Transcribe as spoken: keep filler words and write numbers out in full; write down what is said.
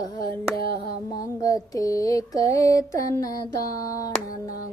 घाल्या, मंगते कै तन दान ना।